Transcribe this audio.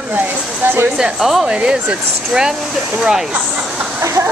Where's that? Oh, it is. It's stremmed rice.